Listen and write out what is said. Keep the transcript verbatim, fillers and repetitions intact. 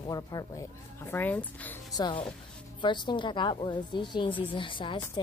Water park with my friends. So first thing I got was these jeans. These are size ten.